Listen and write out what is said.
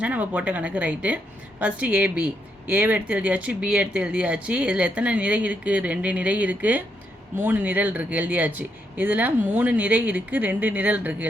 நம்ம போட்ட கணக்கு right. First AB, ஏவை எடுத்து எழுதியாச்சு, பி எடுத்து எழுதியாச்சு. இதில் எத்தனை நிறை இருக்குது? 2 நிறை இருக்குது, 3 நிரல் இருக்குது, எழுதியாச்சு. இதில் 3 நிறை இருக்குது, 2 நிரல் இருக்குது.